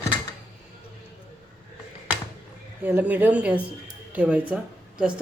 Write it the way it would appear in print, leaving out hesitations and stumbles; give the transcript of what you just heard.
याला medium gas ठेवायचा, जास्त.